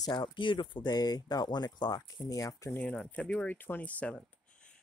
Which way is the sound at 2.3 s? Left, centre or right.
Left.